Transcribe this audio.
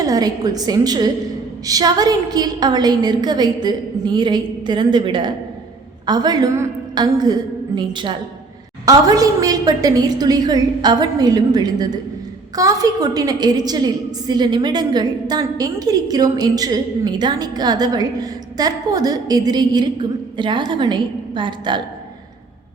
அறைக்குள் சென்று ஷவரின் கீழ் அவளை நிற்க வைத்து நீரை திறந்துவிட அவளும் அங்கு நின்றாள். அவளின் மேல்பட்ட நீர்த்துளிகள் அவன் மேலும் விழுந்தது. காஃபி கொட்டின எரிச்சலில் சில நிமிடங்கள் தான் எங்கிருக்கிறோம் என்று நிதானிக்காதவள் தற்போது எதிரே இருக்கும் ராகவனை பார்த்தாள்.